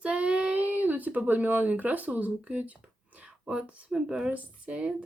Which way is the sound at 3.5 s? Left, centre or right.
Centre.